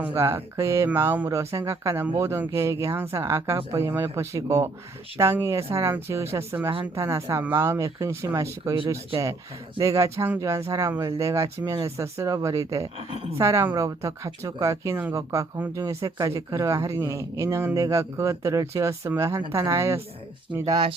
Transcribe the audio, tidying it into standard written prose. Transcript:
그의 마음으로 생각하는 모든 계획이 항상 악할 뿐임을 보시고 땅 위에 사람 지으셨음을 한탄하사 마음에 근심하시고 이르시되 내가 창조한 사람을 내가 지면에서 쓸어버리되 사람으로부터 가축과 기는 것과 공중의 새까지 그러하리니 이는 내가 그것들을 지었음을 한탄하였습니다.